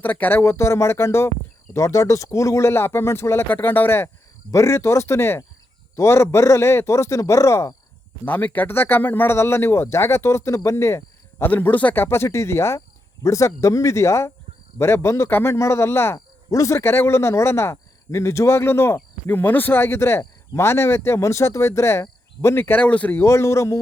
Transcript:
ಹತ್ರ ಕೆರೆ ಒತ್ತುವರಿ ಮಾಡ್ಕೊಂಡು ದೊಡ್ಡ ದೊಡ್ಡ ಸ್ಕೂಲ್ಗಳೆಲ್ಲ, ಅಪಾರ್ಟ್ಮೆಂಟ್ಸ್ಗಳೆಲ್ಲ ಕಟ್ಕೊಂಡವ್ರೆ. ಬರ್ರಿ ತೋರಿಸ್ತೀನಿ, ಬರ್ರಲೇ ತೋರಿಸ್ತೀನಿ ಬರ್ರೋ. ನಮಗೆ ಕೆಟ್ಟದಾಗ ಕಾಮೆಂಟ್ ಮಾಡೋದಲ್ಲ, ನೀವು ಜಾಗ ತೋರಿಸ್ತೀನಿ ಬನ್ನಿ. ಅದನ್ನು ಬಿಡಿಸೋ ಕೆಪಾಸಿಟಿ ಇದೆಯಾ? ಬಿಡ್ಸೋಕೆ ದಮ್ಮಿದೆಯಾ? ಬರೇ ಬಂದು ಕಮೆಂಟ್ ಮಾಡೋದಲ್ಲ, ಉಳಿಸ್ರಿ ಕೆರೆಗಳನ್ನ ನೋಡೋಣ. ನೀವು ನಿಜವಾಗ್ಲೂ ನೀವು ಮನುಷ್ಯರಾಗಿದ್ದರೆ, ಮಾನವೀಯತೆ ಮನುಷ್ಯತ್ವ ಇದ್ದರೆ ಬನ್ನಿ ಕೆರೆ ಉಳಿಸ್ರಿ. 730.